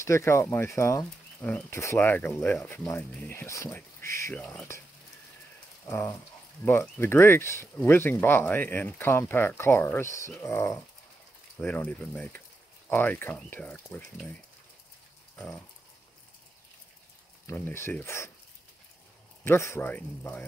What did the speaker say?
Stick out my thumb to flag a lift. My knee is like shot. But the Greeks whizzing by in compact cars, they don't even make eye contact with me when they see it. They're frightened by